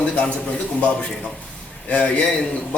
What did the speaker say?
வந்து கான்செப்ட் வந்து கும்பாபிஷேகம். ஏன் இந்த